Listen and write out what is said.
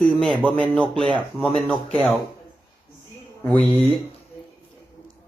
ชื่อแม่บ่แม่นนกแล้วบ่แม่นนกแก้ว หวี